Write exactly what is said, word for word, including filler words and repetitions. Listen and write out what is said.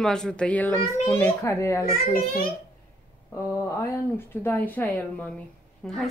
Mă ajută, el îmi spune care ale cui sunt. Uh, aia nu știu, da, e și aia el, mami. Hai.